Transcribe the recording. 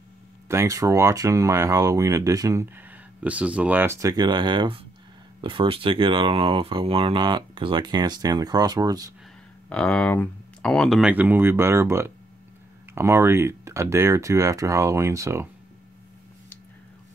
Thanks for watching my Halloween edition. This is the last ticket I have. The first ticket, I don't know if I won or not, because I can't stand the crosswords. I wanted to make the movie better, but I'm already a day or two after Halloween, so.